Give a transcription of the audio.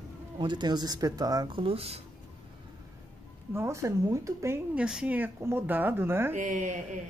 Onde tem os espetáculos. Nossa, é muito bem assim acomodado, né? É.